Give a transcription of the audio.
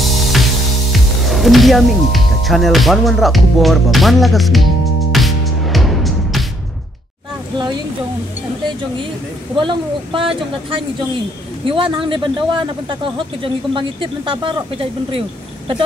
India Mihngi, ka channel ban wanrah khubor ba man la ka sngi. Ta phyllaw ïing jong MLA jong ngi, uba long u kpa jong ka thaiñ jong ngi. Ngi wan hangne ban dawa na bynta ka hok ka jong ngi kumba ngi tip mynta baroh ka jaitbynriew. Ka don.